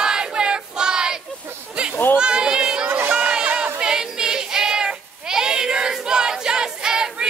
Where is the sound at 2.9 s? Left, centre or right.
Right.